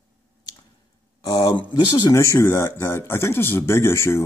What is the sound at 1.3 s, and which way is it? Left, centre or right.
Speech, left.